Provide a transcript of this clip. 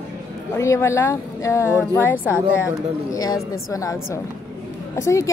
और ये वाला वायर साथ है। Yes, this one also. अच्छा, ये।